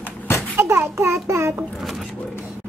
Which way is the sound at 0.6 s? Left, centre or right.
Right.